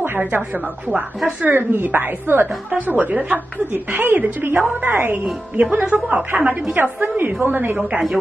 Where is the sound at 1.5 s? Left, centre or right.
Right.